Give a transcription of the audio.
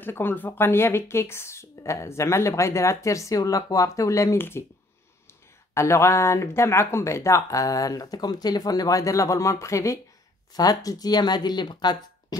لكم الفوقانيه avec X، زعما اللي بغا يديرها tiercé ولا quarté ولا multi. Alors نبدا معكم بعدا، نعطيكم التليفون اللي بغا يدير l'abonnement privé في هاد 3 أيام هادي اللي بقات.